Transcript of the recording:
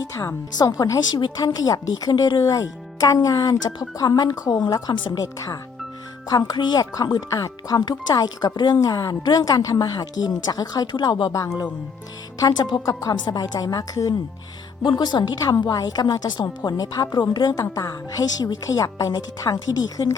ที่ทำส่งผลให้ชีวิตท่านขยับดีขึ้นเรื่อยๆ การงานจะพบความมั่นคงและความสำเร็จค่ะ ความเครียด ความอึดอัด ความทุกข์ใจเกี่ยวกับเรื่องงาน เรื่องการทำมาหากินจะค่อยๆ ทุเลาเบาบางลง ท่านจะพบกับความสบายใจมากขึ้น บุญกุศลที่ทำไว้กำลังจะส่งผลในภาพรวมเรื่องต่างๆ ให้ชีวิตขยับไปในทิศทางที่ดีขึ้น